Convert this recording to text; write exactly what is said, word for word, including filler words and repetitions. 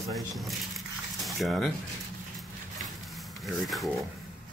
Got it. Very cool.